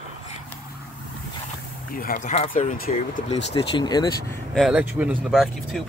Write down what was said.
You have the half leather interior with the blue stitching in it. Electric windows in the back. You have two